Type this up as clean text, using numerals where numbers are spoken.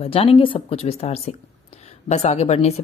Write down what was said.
जानेंगे सब कुछ विस्तार से। बस आगे बढ़ने से।